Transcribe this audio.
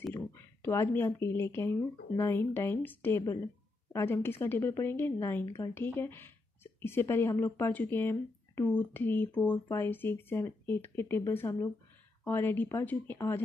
हूँ। तो आज मैं आपके लिए लेके आई हूँ 9 टाइम्स टेबल। आज हम किसका टेबल पढ़ेंगे? 9 का, ठीक है। इससे पहले हम लोग पढ़ चुके हैं 2, 3, 4, 5, 6, 7, 8 के टेबल्स हम लोग ऑलरेडी पढ़ चुके हैं। आज।